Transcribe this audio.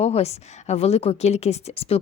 Когось велику кількість.